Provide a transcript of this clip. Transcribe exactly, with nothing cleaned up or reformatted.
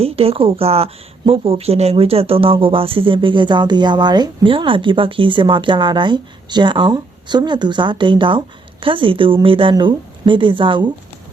တဲခိုကမုတ်ဖို့ဖြစ်နေငွေကျပ်သုံးသောင်းကိုပါစီစဉ်ပေးခဲ့ကြောင်းသိရပါတယ်။မင်းအောင်လှိုင်ပြည်ပခရီးစဉ်မှာပြန်လာတိုင်းရန်အောင်စိုးမြတ်သူစားတိန်တောင်ခန့်စီသူမေတန်းနုမေတင်စားဦး။